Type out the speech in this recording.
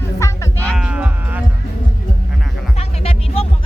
สั่งตั้งแต่ปิดวง ข้างหน้าข้างหลัง สั่งตั้งแต่ปิดวงของ